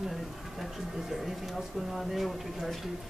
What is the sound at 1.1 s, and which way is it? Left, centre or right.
Speech, centre.